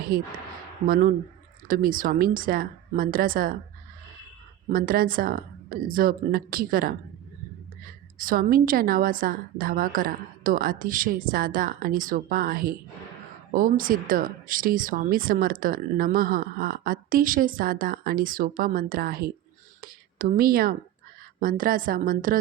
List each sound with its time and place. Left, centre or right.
0.1 s speech: right
1.6 s speech: right
4.7 s speech: right